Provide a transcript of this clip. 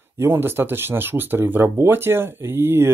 И он достаточно шустрый в работе и